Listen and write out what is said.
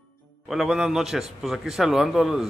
Hola, buenas noches. Pues aquí saludándolos.